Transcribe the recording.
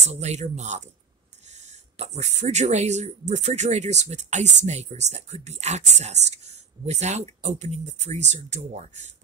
A later model. But refrigerators with ice makers that could be accessed without opening the freezer door.